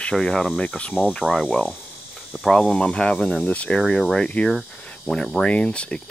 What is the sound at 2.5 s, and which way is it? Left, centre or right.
Cricket, centre.